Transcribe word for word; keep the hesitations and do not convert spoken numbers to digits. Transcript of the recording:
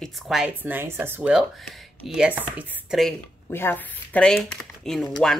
It's quite nice as well. Yes, it's three. We have three in one.